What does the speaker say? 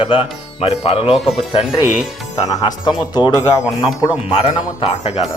కదా. మరి పరలోకపు తండ్రి తన హస్తము తోడుగా ఉన్నప్పుడు మరణము తాకగలదు.